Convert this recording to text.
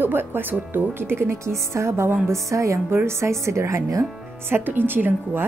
Untuk buat kuah soto, kita kena kisar bawang besar yang bersaiz sederhana, 1 inci lengkuas.